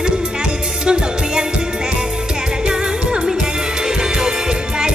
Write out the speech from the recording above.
ไก่คงต้องเปลี่ยนซื้อแต่แต่ละเด้อไม่ใหญ่เป็นตกเป็นไก่